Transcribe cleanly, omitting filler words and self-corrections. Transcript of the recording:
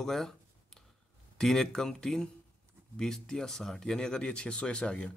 गया, 3 1 कम 3, 20 तिया 60, यानी अगर ये 600 ऐसे आ गया।